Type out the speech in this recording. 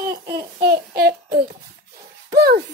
Pouf.